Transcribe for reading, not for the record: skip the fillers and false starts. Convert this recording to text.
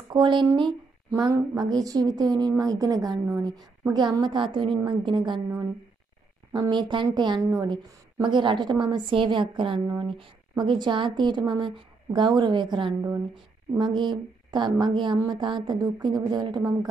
ඉස්කෝලේ එන්නේ මං මගේ ජීවිතය වෙනුවෙන් මං ඉගෙන ගන්න ඕනේ. මගේ අම්මා තාත්තා වෙනුවෙන් මං ඉගෙන ගන්න ඕනේ. මං මේ තැනට යන්න ඕනේ. මගේ රටට මම සේවයක් කරන්න ඕනේ. මගේ ජාතියට මම ගෞරවය කරන්න ඕනේ. මගේ අම්මා තාත්තා දුක් විඳපු දේවල් වලට මම.